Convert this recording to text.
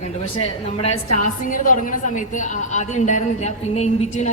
പക്ഷെ നമ്മുടെ star singer തുടങ്ങുന്ന സമയത്ത് ആദ്യം ഉണ്ടായിരുന്നില്ല. പിന്നെ ഇൻ ബിറ്റ്വീൻ.